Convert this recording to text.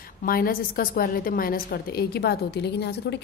Minus इसका square लेते minus करते, एक ही बात होती है, लेकिन यहाँ से थोड़ी।